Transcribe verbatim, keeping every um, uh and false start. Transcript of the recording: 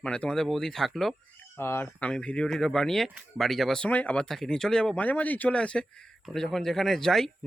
মানে তোমাদের বৌদি থাকলো, আর আমি ভিডিও টিডিও বানিয়ে বাড়ি যাওয়ার সময় আবার তাকে নিয়ে চলে যাবো। মাঝে মাঝেই চলে আসে, মানে যখন যেখানে যাই।